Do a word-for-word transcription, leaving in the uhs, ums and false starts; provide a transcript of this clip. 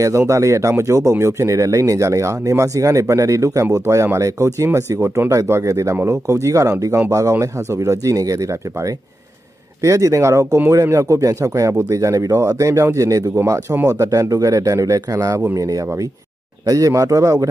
ငယ်ဆုံးသားလေးရဲ့တောင်မကျိုးပုံမျိုးဖြစ်နေတဲ့လိမ့်နေကြလေးဟာနေမာစီကနေပင်နယ်တီလုခံဖို့သွားရမှာလဲကုတ်ကြီးမက်ဆီကိုတွန်းတိုက်သွားခဲ့သေးတာမလို့ကုတ်ကြီးကတော့ဒီကောင်ဘာကောင်လဲဟာဆိုပြီးတော့ကြည့်နေခဲ့သေးတာဖြစ်ပါတယ်။ ပီအက်စ်ဂျီအသင်းကတော့ကိုမွေးတဲ့မြောက်ကိုပြန်ချောက်ခံရဖို့သေချာနေပြီးတော့အသင်းပြောင်းကျင်နေသူကိုမှချော့မော့တက်တန်းတိုးခဲ့တဲ့တန်တွေလည်းခံလာဖို့မြင်နေရပါပြီ။လက်ရှိမှာတွဲဘက်ဥက္ကဋ္ဌ